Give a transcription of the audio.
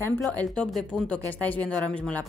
Ejemplo, el top de punto que estáis viendo ahora mismo en la